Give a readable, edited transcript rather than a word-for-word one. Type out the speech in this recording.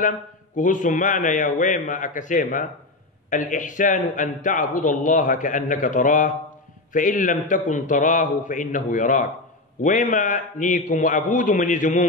Kuhusu maana ya wema akasema, alihsanu an ta'budu Allaha kaannaka tarah fa in lam takun tarahu fa innahu yarak, wema ni kumwabudu Mwenyezi Mungu.